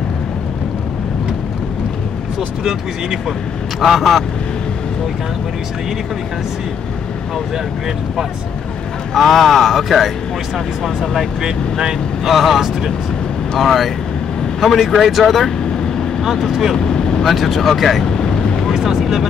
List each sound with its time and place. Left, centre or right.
3.8 s speech: centre
9.1 s speech: centre
12.3 s speech: centre
16.4 s speech: centre
16.7 s vehicle: left
17.3 s speech: centre
18.7 s vehicle: centre